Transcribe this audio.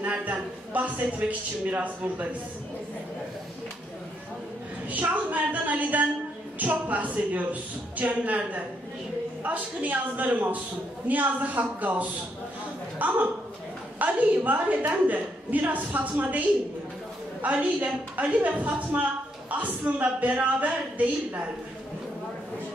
Nereden bahsetmek için biraz buradayız. Şah Merdan Ali'den çok bahsediyoruz cemlerde. Aşkı niyazlarım olsun, niyazı Hakk'a olsun. Ama Ali'yi var eden de biraz Fatma değil mi? Ali ve Fatma aslında beraber değiller mi?